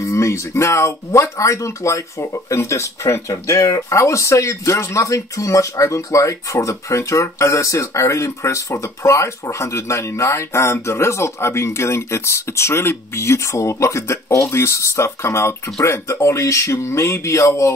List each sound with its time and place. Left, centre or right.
0.0 s speech: left